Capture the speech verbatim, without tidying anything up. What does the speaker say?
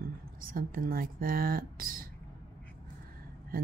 Something like that. And